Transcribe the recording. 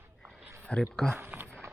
Рибка.